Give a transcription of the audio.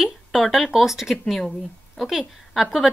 Total cost कितनी होगी। Okay, आपको।